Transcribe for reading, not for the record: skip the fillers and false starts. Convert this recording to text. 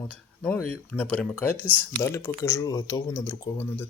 От. Ну і не перемикайтесь, далі покажу готову надруковану деталь.